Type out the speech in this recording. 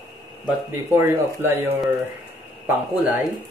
But before you apply your pangkulay,